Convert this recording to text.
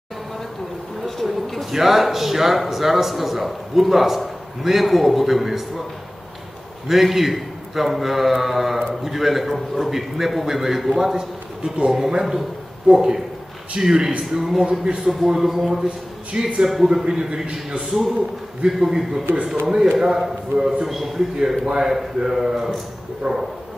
Мораторій. Поки що, поки Я ще зараз сказав, будь ласка, ніякого будівництва, ніяких там будівельних робіт не повинно відбуватись до того моменту, поки чи юристи можуть між собою домовитись, чи це буде прийнято рішення суду відповідно той сторони, яка в цьому конфлікті має права.